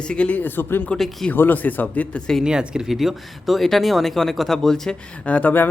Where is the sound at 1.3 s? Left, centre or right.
Left.